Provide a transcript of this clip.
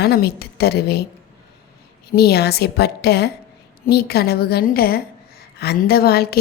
அமைத்து தருவேன். நீ ஆசைப்பட்ட, நீ கனவு கண்ட அந்த வாழ்க்கை.